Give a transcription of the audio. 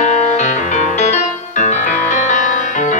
(no speech)